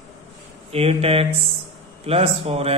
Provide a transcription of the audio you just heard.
8x plus 4x।